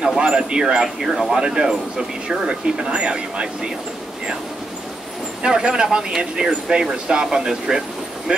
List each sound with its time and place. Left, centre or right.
0.2 s speech: centre
5.4 s speech: centre